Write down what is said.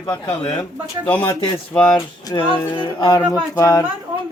Bakalım. Domates var, armut var.